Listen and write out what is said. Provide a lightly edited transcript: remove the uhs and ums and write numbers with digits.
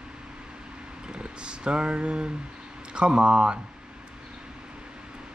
Get it started. Come on.